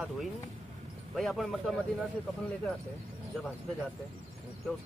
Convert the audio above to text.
हुई नहीं भाई। अपन मक्का मदीना से कफन लेकर आते हैं जब हज पे जाते हैं, क्या?